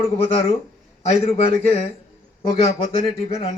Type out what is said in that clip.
పోతారు. 5 రూపాయలకే ఒక పొద్దున్నే టిఫిన్.